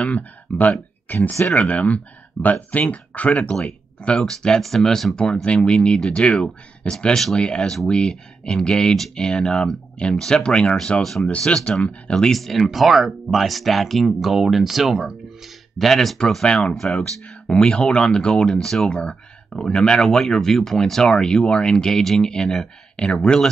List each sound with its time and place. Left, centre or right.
0.0 s speech: left
1.5 s speech: left
4.2 s speech: centre
5.2 s speech: left
5.8 s speech: centre
7.6 s speech: centre
7.9 s speech: centre
11.0 s speech: centre
11.4 s speech: centre
12.3 s speech: centre
17.0 s speech: left
18.9 s speech: left